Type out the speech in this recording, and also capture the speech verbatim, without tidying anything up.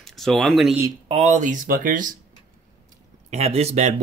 So I'm gonna eat all these fuckers. I have this bad boy.